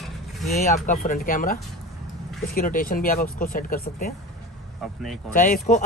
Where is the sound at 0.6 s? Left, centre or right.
Left.